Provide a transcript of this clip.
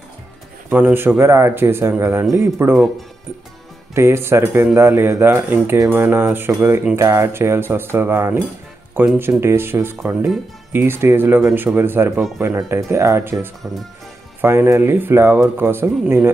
మనం sugar add చేసాం కదండి, ఇప్పుడు టేస్ట్ సరిపోయిందా లేదా, ఇంకేమైనా షుగర్ ఇంకా యాడ్ చేయాల్సి వస్తుందా అని కొంచెం టేస్ట్ చూసుకోండి. ఈ స్టేజ్లో కానీ షుగర్ సరిపోకపోయినట్టయితే యాడ్ చేసుకోండి. ఫైనల్లీ ఫ్లేవర్ కోసం నేను